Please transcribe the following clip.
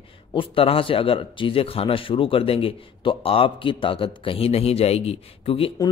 उस तरह से अगर चीज़ें खाना शुरू कर देंगे तो आपकी ताकत कहीं नहीं जाएगी, क्योंकि उन।